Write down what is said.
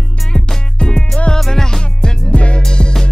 Love and happiness.